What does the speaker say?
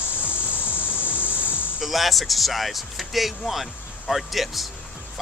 The last exercise for day one are dips.